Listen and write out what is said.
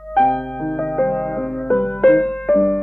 (no speech)